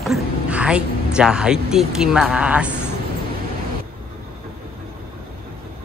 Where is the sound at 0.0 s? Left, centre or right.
Centre.